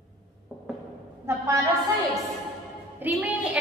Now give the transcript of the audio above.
The parasites remain.